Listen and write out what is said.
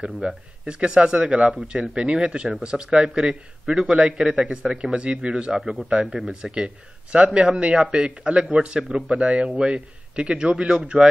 करूंगा। इसके साथ साथ अगर आप चैनल पे न्यू है तो चैनल को सब्सक्राइब करें, वीडियो को लाइक करें ताकि इस तरह की मजीद वीडियोस आप लोगों को टाइम पे मिल सके। साथ में हमने यहाँ पे एक अलग व्हाट्सएप ग्रुप बनाया हुआ है, ठीक है, जो भी लोग ज्वाइन।